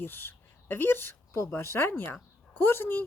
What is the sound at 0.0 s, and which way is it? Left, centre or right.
A woman's voice, left.